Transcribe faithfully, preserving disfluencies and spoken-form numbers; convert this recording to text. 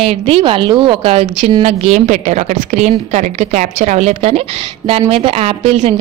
అనేది వాళ్ళు ఒక చిన్న గేమ్ పెట్టారు. అక్కడ స్క్రీన్ కరెక్ట్గా క్యాప్చర్ అవ్వలేదు కానీ దాని మీద యాపిల్స్ ఇంకా.